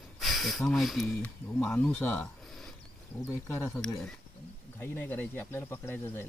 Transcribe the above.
त्याका माहिती हो माणूस हा, हो बेकार हा सगळ्यात. पण घाई नाही करायची, आपल्याला पकडायचं जाईल.